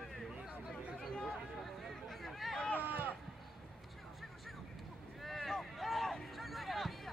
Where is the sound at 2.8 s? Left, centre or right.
Right.